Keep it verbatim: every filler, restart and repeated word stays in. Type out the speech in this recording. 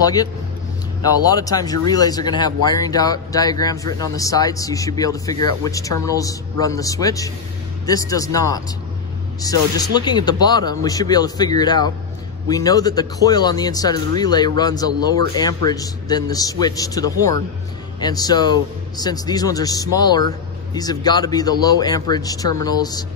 Plug it. Now, a lot of times your relays are gonna have wiring di- diagrams written on the side, so you should be able to figure out which terminals run the switch. This does not. So just looking at the bottom, we should be able to figure it out. We know that the coil on the inside of the relay runs a lower amperage than the switch to the horn. And so since these ones are smaller, these have gotta be the low amperage terminals.